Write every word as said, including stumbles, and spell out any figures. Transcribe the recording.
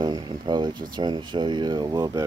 I'm probably just trying to show you a little bit.